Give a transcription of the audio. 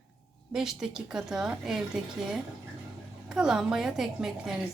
5 dakikada evdeki kalan bayat ekmeklerinizi.